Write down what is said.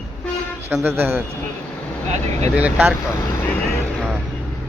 সুন্দর দেখা যাচ্ছে। এটা হলো কারকল। হ্যাঁ।